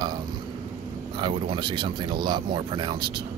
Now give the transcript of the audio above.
I would want to see something a lot more pronounced.